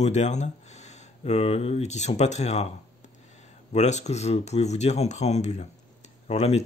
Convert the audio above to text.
Modernes et qui ne sont pas très rares. Voilà ce que je pouvais vous dire en préambule. Alors la